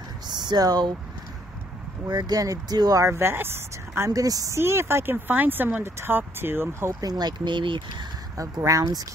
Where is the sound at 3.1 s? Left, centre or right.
Right.